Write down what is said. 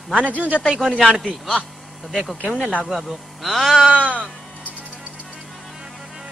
माने जूं जता ही कोनी जानती। वाह। तो देखो केवने लागो अब। हाँ।